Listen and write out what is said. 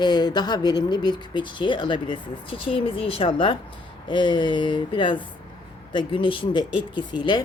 Daha verimli bir küpe çiçeği alabilirsiniz. Çiçeğimiz inşallah biraz da güneşin de etkisiyle.